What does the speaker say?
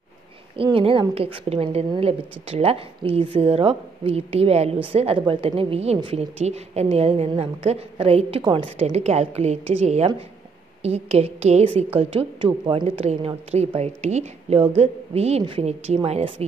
ഇങ്ങനെ നമുക്ക് എക്സ്പെരിമെൻറ്റിൽ നിന്ന് ലഭിച്ചിട്ടുള്ള V0, VT values, അതുപോലെ തന്നെ വി ഇൻഫിനിറ്റി എന്നിവയിൽ നിന്ന് നമുക്ക് rate constant calculate ചെയ്യാം. ഈ K is equal to 2.303 by T log V infinity minus V.